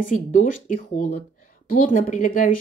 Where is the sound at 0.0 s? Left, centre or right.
Left.